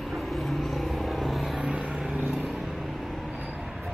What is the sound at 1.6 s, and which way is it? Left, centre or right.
Vehicle, centre.